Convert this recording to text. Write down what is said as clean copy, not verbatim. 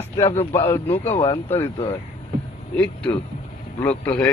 আস্তে আপনি নৌকা বান তাহলে তো হয়। একটু ব্লকটা হয়ে।